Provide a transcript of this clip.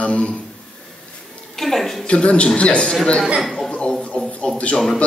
Conventions, yes, of the genre.